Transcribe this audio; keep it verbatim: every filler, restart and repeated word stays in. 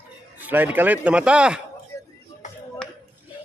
Slide kalit na mata.